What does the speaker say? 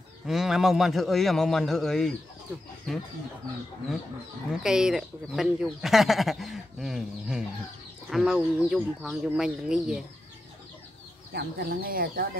អាមកមិនធ្វើអី អាមកមិនធ្វើអី គេប៉ិនយំ អាមកយំផងយំមិញល្ងា ចាំតែល្ងាទៅ។